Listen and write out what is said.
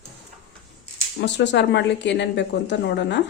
ಮೊಸರು ಸಾರು ಮಾಡಲಿಕ್ಕೆ ಏನೇನು ಬೇಕು ಅಂತ ನೋಡೋಣ.